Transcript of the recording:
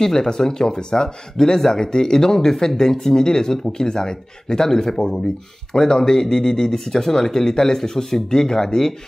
Les personnes qui ont fait ça, de les arrêter et donc de fait d'intimider les autres pour qu'ils arrêtent. L'État ne le fait pas aujourd'hui. On est dans des situations dans lesquelles l'État laisse les choses se dégrader.